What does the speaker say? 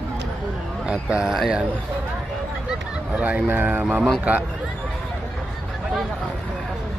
At ayan, maraming na mamangka.